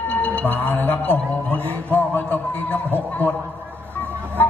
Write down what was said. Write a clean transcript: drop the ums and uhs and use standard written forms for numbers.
มาเลยครับโอ้โหคนนี้พ่อมาต้องกินน้ำหกหมด